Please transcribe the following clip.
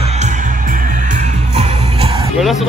Voilà,